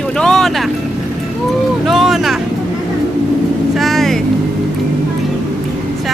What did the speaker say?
อยู่โน่นอ่ะ โน่นอ่ะ ใช่